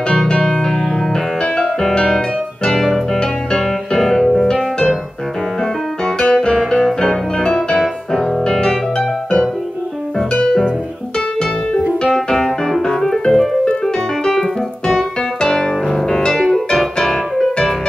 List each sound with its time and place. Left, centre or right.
0.4 s music: centre
3.2 s music: centre
6.0 s music: left
12.0 s music: centre
13.3 s piano: centre
14.2 s keyboard: centre
15.4 s music: centre
16.5 s piano: centre